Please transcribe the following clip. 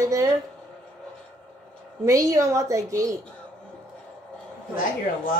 Right there. Maybe you unlock that gate. Cause I hear a lot.